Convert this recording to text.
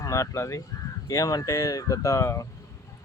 మాటలు. ఏమంటే గత.